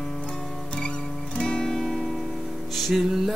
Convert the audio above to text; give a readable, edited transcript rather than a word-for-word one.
She